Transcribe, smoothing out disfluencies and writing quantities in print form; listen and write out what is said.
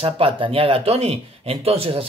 Zapata ni a Gattoni, entonces a